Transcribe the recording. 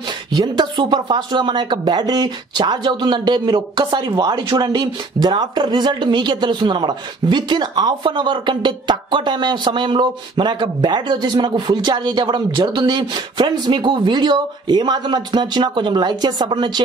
ఎంత super fast గా మన యొక్క బ్యాటరీ ఛార్జ్ అవుతుందంటే మీరు ఒక్కసారి వాడి చూడండి, then after result మీకే తెలుస్తుంది అనమాట. With in half an hour కంటే తక్కువ సమయంలో మన యొక్క బ్యాటరీ వచ్చేసి మనకు ఫుల్ ఛార్జ్ అయితే అవ్వడం జరుగుతుంది. ఫ్రెండ్స్, మీకు వీడియో ఏమాత్రం నచ్చినా కొంచెం లైక్ చేసి సపోర్ట్ చేయండి.